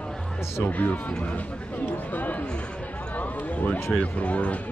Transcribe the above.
It's so beautiful, man. Wouldn't trade it for the world.